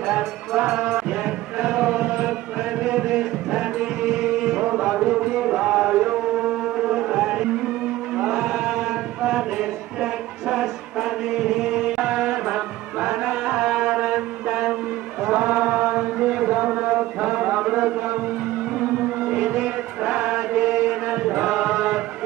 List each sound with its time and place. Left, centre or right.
0.0 s music: centre
8.2 s chant: centre
10.5 s music: centre
13.5 s mantra: centre
15.2 s chant: right
16.3 s a sound: right
17.4 s mantra: right
18.8 s music: right
20.5 s chant: centre